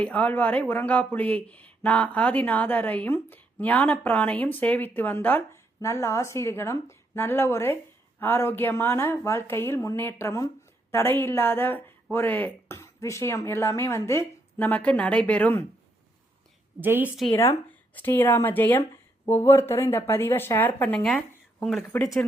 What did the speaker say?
ஆழ்வாரை உறங்காப்புலியை ஆதிநாதரையும் ஞான பிராணையும் சேவித்து வந்தால் நல்ல ஆசீர்களும் நல்ல ஒரு ஆரோக்கியமான வாழ்க்கையில் முன்னேற்றமும் தடையில்லாத ஒரு விஷயம் எல்லாமே நமக்கு நடைபெறும். ஜெய் ஸ்ரீராம், ஸ்ரீராம ஜெயம். ஒவ்வொருத்தரும் இந்த பதிவை ஷேர் பண்ணுங்கள். உங்களுக்கு பிடிச்சிருந்த.